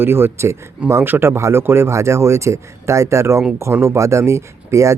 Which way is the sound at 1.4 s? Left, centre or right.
Right.